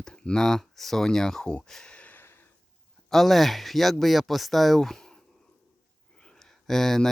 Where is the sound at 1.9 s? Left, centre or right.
Left.